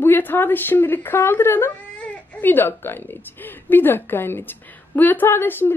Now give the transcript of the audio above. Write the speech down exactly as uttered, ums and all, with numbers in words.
Bu yatağı da şimdilik kaldıralım. Bir dakika anneciğim. Bir dakika anneciğim. Bu yatağı da şimdilik